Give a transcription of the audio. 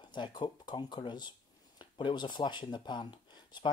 their cup conquerors. But it was a flash in the pan. Despite